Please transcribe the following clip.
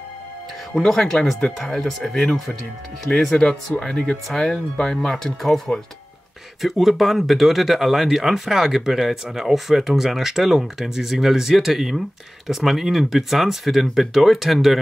Und noch ein kleines Detail, das Erwähnung verdient. Ich lese dazu einige Zeilen bei Martin Kaufhold. Für Urban bedeutete allein die Anfrage bereits eine Aufwertung seiner Stellung, denn sie signalisierte ihm, dass man ihn in Byzanz für den bedeutenderen